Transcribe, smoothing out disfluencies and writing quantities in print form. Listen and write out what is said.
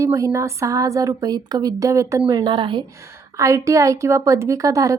महिना 6,000 रुपये इतकं विद्यावेतन मिळणार आहे. ITI किंवा पदविकाधारक.